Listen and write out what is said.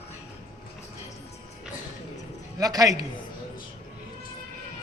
લખાઈ ગયું.